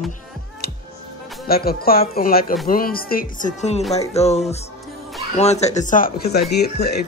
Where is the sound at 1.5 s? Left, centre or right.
Left.